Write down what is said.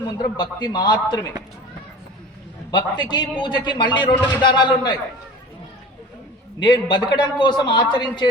ముందర భక్తి మాత్రమే. భక్తికి పూజకి మళ్ళీ రెండు విధానాలు ఉన్నాయి. నేను బతకడం కోసం ఆచరించే.